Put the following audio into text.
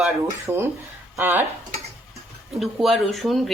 রসুন আর 2 কোয়া রসুন।